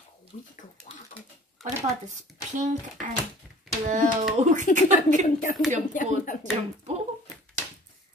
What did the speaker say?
Wiggle waggle. What about this pink and blue? Jumbo, jumbo.